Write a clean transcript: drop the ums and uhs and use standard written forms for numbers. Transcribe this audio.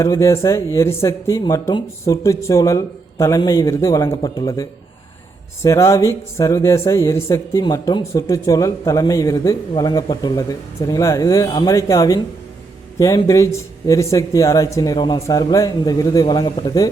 சர்வதேச எரிசக்தி மற்றும் சுற்றுச்சூழல் தலைமை விருது வழங்கப்பட்டுள்ளது. செராவீக் சர்வதேச எரிசக்தி மற்றும் சுற்றுச்சூழல் தலைமை விருது வழங்கப்பட்டுள்ளது. சரிங்களா? இது அமெரிக்காவின் கேம்பிரிட்ஜ் எரிசக்தி ஆராய்ச்சி நிறுவனம் சார்பில் இந்த விருது வழங்கப்பட்டது.